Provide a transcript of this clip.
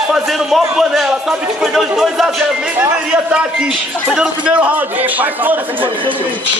Fazendo mó panela, sabe que perdeu de 2-0, nem deveria estar aqui. Perdeu no primeiro round. Mas foda-se, mano, seu.